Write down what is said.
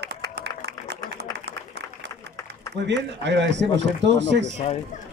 Muy bien, agradecemos entonces.